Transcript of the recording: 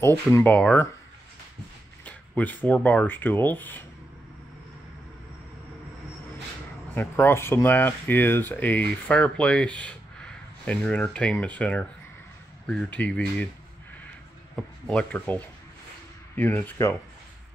Open bar with 4 bar stools. And across from that is a fireplace and your entertainment center where your TV and electrical units go.